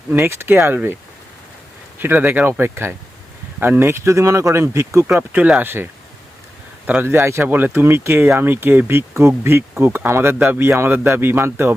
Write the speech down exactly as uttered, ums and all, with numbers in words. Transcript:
Next কে আসবে সেটা দেখার অপেক্ষায়। আর নেক্সট যদি মনে করেন ভিক্ষুকরা চলে আসে, তারা যদি আইসা বলে তুমি কে আমি কে, ভিক্ষুক ভিক্ষুক, আমাদের দাবি আমাদের দাবি মানতে হবে।